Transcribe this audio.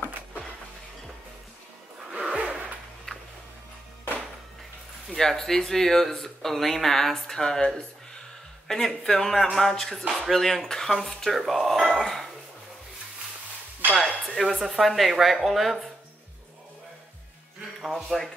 Yeah, today's video is a lame ass because I didn't film that much because it's really uncomfortable. But it was a fun day, right, Olive? I was like,